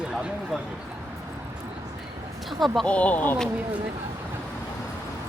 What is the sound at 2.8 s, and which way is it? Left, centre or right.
Speech, centre.